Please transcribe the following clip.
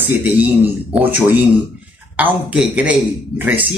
7 innings, 8 innings, aunque Gray recibe.